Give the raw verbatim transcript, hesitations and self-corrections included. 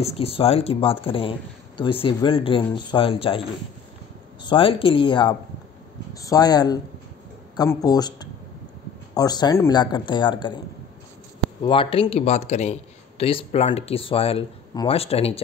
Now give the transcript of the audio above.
इसकी सॉइल की बात करें तो इसे well drain soil चाहिए। सॉइल के लिए आप सॉइल, कंपोस्ट और सैंड मिलाकर तैयार करें। वाटरिंग की बात करें तो इस प्लांट की सॉइल मॉइस्ट रहनी चाहिए।